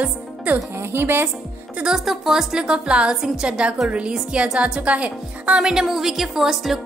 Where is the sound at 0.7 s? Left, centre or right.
Right.